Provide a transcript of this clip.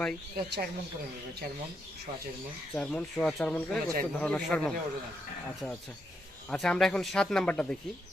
ভাই? এটা 4 মণ করে হবে, 4 মণ, 4.25 মণ। 4 মণ, 4.25 মণ করে গোস্ত ধরানো সম্ভব। ওজন আছে। আচ্ছা আচ্ছা আচ্ছা, আমরা এখন 7 নাম্বারটা দেখি।